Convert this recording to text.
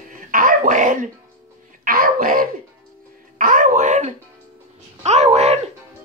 I win! I win! I win! I win!